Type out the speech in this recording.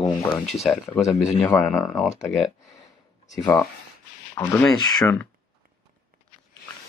Comunque non ci serve. Cosa bisogna fare una volta che si fa automation?